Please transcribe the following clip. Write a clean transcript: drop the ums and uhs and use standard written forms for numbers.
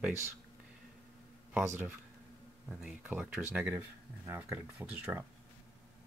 Base positive and the collector is negative, and now I've got a voltage drop.